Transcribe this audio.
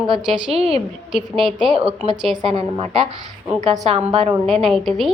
వచ్చేసి టిఫిన్ అయితే ఉప్మా చేశాను అనమాట. ఇంకా సాంబార్ ఉండే నైట్ది.